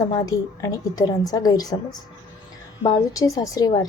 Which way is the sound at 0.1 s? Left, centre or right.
Centre.